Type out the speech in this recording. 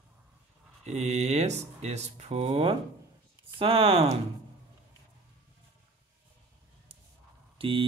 S, S for sun. T.